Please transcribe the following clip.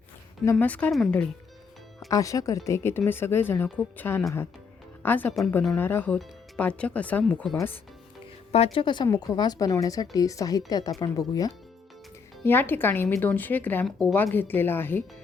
नमस्कार मंडळी, आशा करते की तुम्ही सगळेजण खूप छान आहात. आज आपण बनवणार आहोत पाचक असा मुखवास. पाचक असा मुखवास बनवण्यासाठी साहित्यात आपण बघूया. या ठिकाणी मी 200 ग्रॅम ओवा घेतलेला आहे.